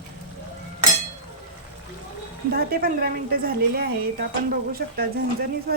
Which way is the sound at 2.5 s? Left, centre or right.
Right.